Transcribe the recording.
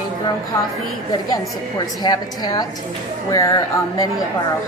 Grown coffee that again supports habitat where many of our